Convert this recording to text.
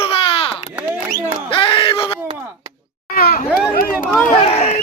జై.